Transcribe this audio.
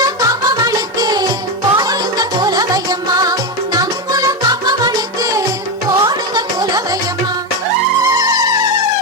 காப்பவளுக்கு போடுங்க குலவையம்மா, நம் குலம் காப்பவளுக்கு போடுங்க குலவையம்மா.